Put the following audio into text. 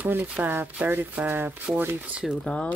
25, 35, $42.